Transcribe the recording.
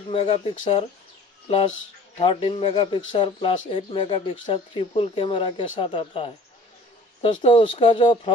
Megapixel plus 13 megapixel plus 8 megapixel triple camera के साथ आता है। दोस्तों, उसका जो।